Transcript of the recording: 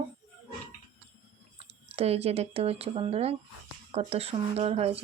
তো এই যে দেখতে পাচ্ছ বন্ধুরা, কত সুন্দর হয়েছে।